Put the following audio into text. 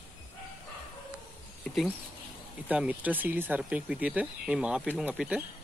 ඉතින් ඉතා මිත්‍රශීලී සර්පයෙක් විදියට මේ මාපිලුන් අපිට.